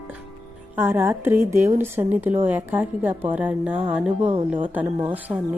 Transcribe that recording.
ఆ రాత్రి దేవుని సన్నిధిలో ఏకాకిగా పోరాడిన ఆ అనుభవంలో తన మోసాన్ని